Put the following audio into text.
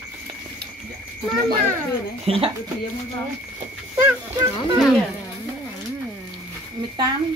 Mama. 18.